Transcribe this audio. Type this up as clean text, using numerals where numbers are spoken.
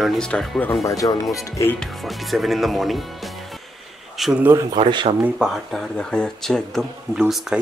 Journey start করবো। এখন বাজে almost 8:47 in the morning. সুন্দর ঘরের সামনেই পাহাড় টাহাড় দেখা যাচ্ছে, একদম ব্লু স্কাই।